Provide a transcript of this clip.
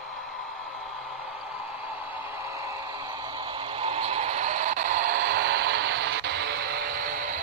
(no speech)